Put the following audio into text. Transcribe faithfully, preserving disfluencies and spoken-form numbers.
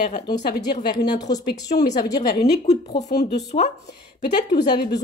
Donc ça veut dire vers une introspection, mais ça veut dire vers une écoute profonde de soi. Peut-être que vous avez besoin